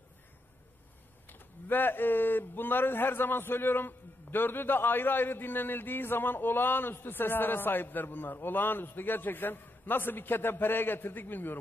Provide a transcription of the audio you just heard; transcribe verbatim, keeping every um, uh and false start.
Ve e, bunları her zaman söylüyorum. Dördü de ayrı ayrı dinlenildiği zaman olağanüstü seslere Bravo. sahipler bunlar. Olağanüstü gerçekten, nasıl bir ketenpereye getirdik bilmiyorum.